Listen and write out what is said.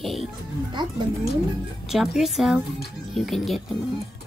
Okay. That's the moon. Drop yourself. You can get the moon.